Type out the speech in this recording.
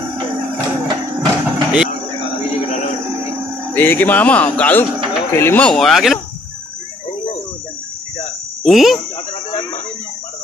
ඒකේ මාමා ගල් කෙලින්ම හොයාගෙන උන්.